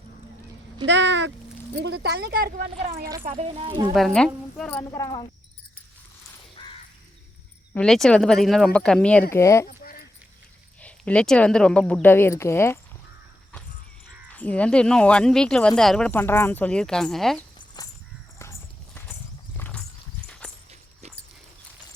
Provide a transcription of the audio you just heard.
இந்த உங்களுக்கு தண்ணிக்காருக்கு வந்துக்கிறாங்க யாரோ கதவினா. இங்க பாருங்க. 3 பேர் வந்துக்கிறாங்க. விளைச்சல் வந்து பார்த்திங்கன்னா ரொம்ப கம்மியாக இருக்குது. விளைச்சல் வந்து ரொம்ப புட்டாகவே இருக்குது. இது வந்து இன்னும் 1 வீக்கில் வந்து அறுவடை பண்ணுறாங்கன்னு சொல்லியிருக்காங்க.